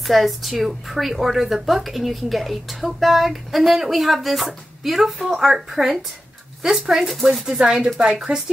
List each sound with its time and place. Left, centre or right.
0.0 s speech: centre
7.6 s speech: right